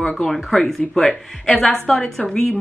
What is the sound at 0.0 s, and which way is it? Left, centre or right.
Speech, centre.